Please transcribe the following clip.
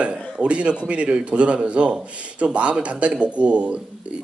오리지널 코미디를 도전하면서 좀 마음을 단단히 먹고.